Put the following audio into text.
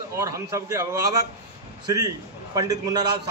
और हम सब के अभिभावक श्री पंडित मुन्नालाल।